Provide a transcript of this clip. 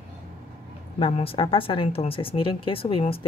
Vamos a pasar entonces, miren que subimos de